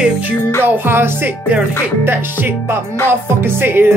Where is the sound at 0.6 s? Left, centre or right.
Right.